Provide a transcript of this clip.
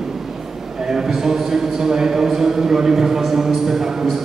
O pessoal do Cirque du Soleil está usando o drone para fazer um espetáculo.